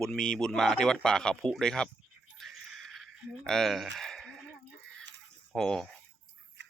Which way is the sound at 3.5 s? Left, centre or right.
Centre.